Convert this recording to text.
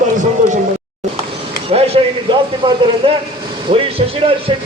ಸಂತೋಷ. ವೇಷ ಇನ್ನು ಜಾಸ್ತಿ ಮಾಡ್ತಾರೆ ಅಂದ್ರೆ ಒರಿ ಶಶಿರಾಜ್ ಶೆಟ್ಟಿ.